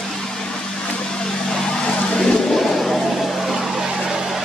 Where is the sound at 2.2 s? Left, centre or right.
Left.